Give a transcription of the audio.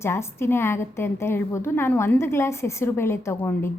ಜಾಸ್ತಿನೇ ಆಗುತ್ತೆ ಅಂತ ಹೇಳ್ಬೋದು. ನಾನು ಒಂದು ಗ್ಲಾಸ್ ಹೆಸರುಬೇಳೆ ತೊಗೊಂಡಿದ್ದೆ.